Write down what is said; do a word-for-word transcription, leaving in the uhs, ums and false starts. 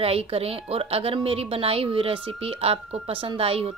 Try करें। और अगर मेरी बनाई हुई रेसिपी आपको पसंद आई हो।